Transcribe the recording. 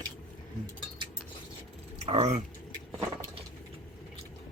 아.